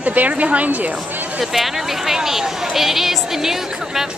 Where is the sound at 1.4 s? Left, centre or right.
Centre.